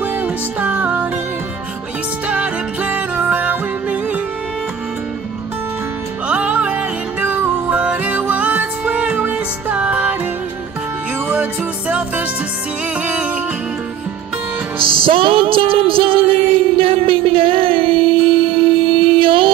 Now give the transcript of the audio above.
Where we started, when you started playing around with me, already knew what it was when we started. You were too selfish to see. Sometimes I lean.